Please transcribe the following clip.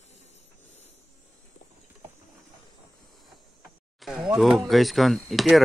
To guys khan, etia.